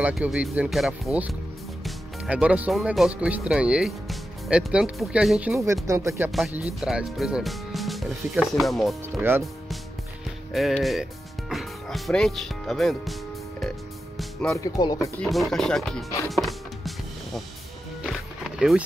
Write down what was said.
Lá que eu vi dizendo que era fosco. Agora só um negócio que eu estranhei é tanto porque a gente não vê tanto aqui a parte de trás, por exemplo. Ela fica assim na moto, tá ligado? A frente, tá vendo? Na hora que eu coloco aqui, vou encaixar aqui. Ó. Eu